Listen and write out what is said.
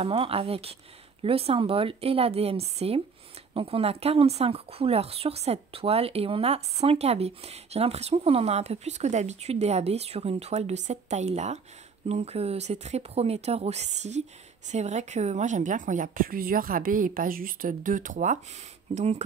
Avec le symbole et la DMC. Donc on a 45 couleurs sur cette toile et on a 5 AB. J'ai l'impression qu'on en a un peu plus que d'habitude des AB sur une toile de cette taille-là. Donc c'est très prometteur aussi. C'est vrai que moi j'aime bien quand il y a plusieurs AB et pas juste 2, 3. Donc